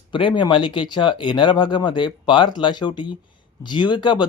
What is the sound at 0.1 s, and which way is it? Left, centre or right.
Speech, centre.